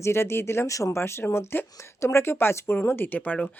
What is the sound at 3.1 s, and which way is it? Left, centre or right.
Speech, left.